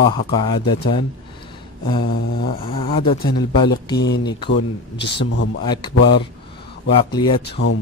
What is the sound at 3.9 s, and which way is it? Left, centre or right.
Speech, left.